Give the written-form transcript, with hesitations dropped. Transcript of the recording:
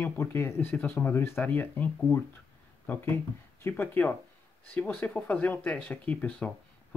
Porque esse transformador estaria em curto, tá ok? Tipo aqui, ó. Se você for fazer um teste aqui, pessoal,